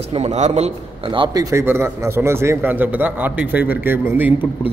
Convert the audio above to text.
நம்ம நார்மல் அந்த optic fibre தான், நான் சொன்ன சேம் கான்செப்ட் தான். Optic fibre cable வந்து இன்புட் கொடுத்து.